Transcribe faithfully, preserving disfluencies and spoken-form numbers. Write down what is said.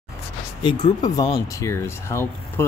A group of volunteers helped put